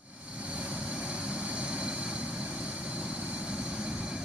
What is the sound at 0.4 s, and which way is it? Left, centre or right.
Vehicle, right.